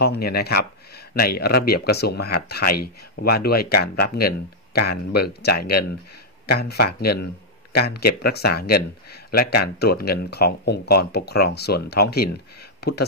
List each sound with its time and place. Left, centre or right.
0.0 s speech: left